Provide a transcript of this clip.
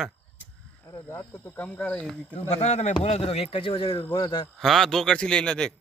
अरे रात को तो कम कर रहा है। बताना था, मैं बोला था एक कच्ची बजे बोला था। हाँ, दो करची ले लेना देख।